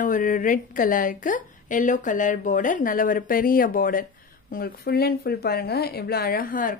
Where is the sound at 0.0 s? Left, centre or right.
Left.